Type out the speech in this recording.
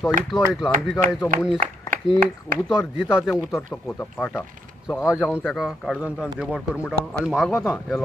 तो इतलो एक ल्हानविकायेचो मनीस की उतर दिता तें उतर तो कोता पाटा. सो आज हांव ताका काळजांतल्यान देव बरें करूं म्हणटा आनी मागोता ह्या.